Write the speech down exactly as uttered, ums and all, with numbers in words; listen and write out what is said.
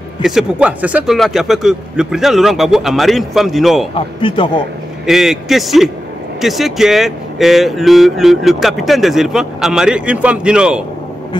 Et c'est pourquoi, c'est cette loi qui a fait que le président Laurent Gbagbo a marié une femme du Nord. À Pitoko. Et Kessié, Kessié qui est euh, le, le, le capitaine des éléphants, a marié une femme du Nord.